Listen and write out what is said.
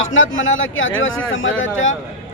भाषणात म्हणाला की आदिवासी समाजाच्या.